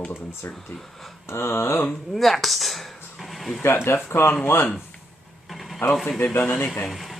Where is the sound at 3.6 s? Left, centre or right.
Left.